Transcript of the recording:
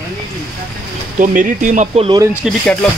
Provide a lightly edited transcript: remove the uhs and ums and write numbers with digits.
तो मेरी टीम आपको लो रेंज की भी कैटलॉग।